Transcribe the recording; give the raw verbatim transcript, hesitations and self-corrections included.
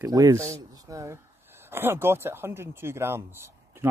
It weighs. Can't find it just now. Got it, one hundred and two grams.